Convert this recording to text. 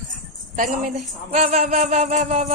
தங்கமே, வா வா வா வா வா வா.